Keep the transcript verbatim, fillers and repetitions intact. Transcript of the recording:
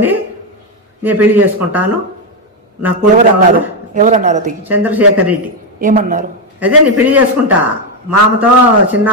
నేను పెళ్లి చేసుకుంటాను, నా కొడుకు ఎవరన్నారు? ఎవరన్నారు అది? చంద్రశేఖర్ రెడ్డి. ఏమన్నారు? అదే నేను పెళ్లి చేసుకుంటా మామతో చిన్న.